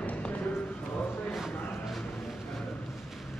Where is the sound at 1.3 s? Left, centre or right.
Centre.